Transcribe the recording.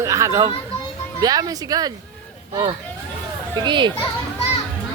Agaw. Biyame si God. Oh. Sige.